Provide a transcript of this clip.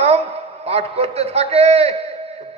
পাঠ করতে থাকে।